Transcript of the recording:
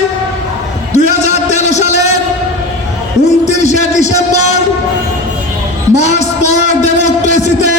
2013 সালের 29শে December March for ডেমোক্রেসিতে।